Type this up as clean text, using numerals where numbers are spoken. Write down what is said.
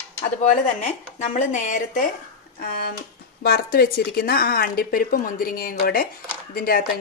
അതുപോലെ തന്നെ നമ്മൾ നേരത്തെ വറുത്ത് വെച്ചിരിക്കുന്ന ആ അണ്ടിപ്പരിപ്പ് മുന്തിരിങ്ങയും കൂടെ ഇതിന്റെ അകത്ത്.